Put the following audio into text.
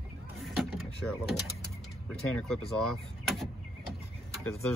Make sure that little retainer clip is off, because if there's